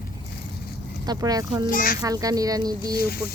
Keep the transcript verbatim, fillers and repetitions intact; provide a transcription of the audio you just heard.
তারপরে এখন হালকা নিড়ানি দিয়ে উপর।